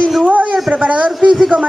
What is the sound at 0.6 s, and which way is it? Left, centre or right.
Speech, right.